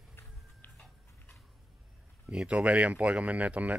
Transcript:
Niin tuo veljen poika menee tonne.